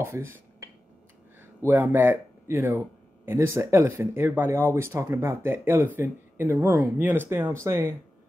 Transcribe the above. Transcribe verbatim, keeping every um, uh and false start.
Office where I'm at, you know, and it's an elephant. Everybody always talking about that elephant in the room. You understand what I'm saying?